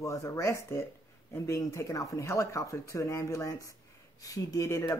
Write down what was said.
Was arrested and being taken off in a helicopter to an ambulance. She did end up